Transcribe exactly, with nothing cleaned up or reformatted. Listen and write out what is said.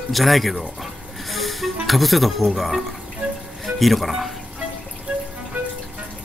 じゃないけど、かぶせた方がいいのかな。